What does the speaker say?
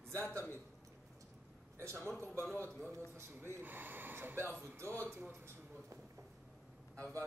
זה התמיד. יש המון קורבנות מאוד מאוד חשובים, יש הרבה עבודות מאוד חשובות, אבל